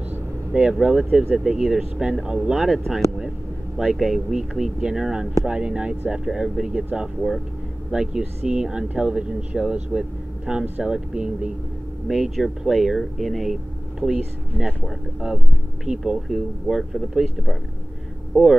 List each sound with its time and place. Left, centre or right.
0.5 s speech: centre
7.2 s speech: centre